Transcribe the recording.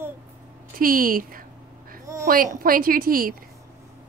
Teeth. Point your teeth.